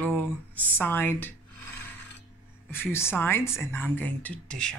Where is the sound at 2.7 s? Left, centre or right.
Centre.